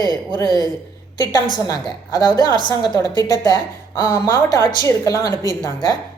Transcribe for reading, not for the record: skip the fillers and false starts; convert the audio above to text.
ஒரு திட்டம் சொன்னாங்க. அதாவது அரசாங்கத்தோட திட்டத்தை மாவட்ட ஆட்சியருக்கெல்லாம் அனுப்பியிருந்தாங்க.